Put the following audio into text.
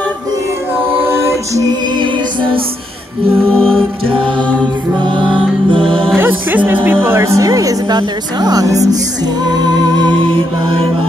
The Lord Jesus, look down from the Those Christmas people are serious about their songs. Stay by my